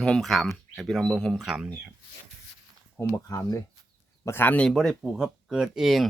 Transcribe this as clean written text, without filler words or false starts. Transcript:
ฮ่มขามให้พี่น้องเบิ่งฮ่มขามนี่ครับ ฮ่มมะขามเด้ มะขามนี่บ่ได้ปลูกครับ เกิดเอง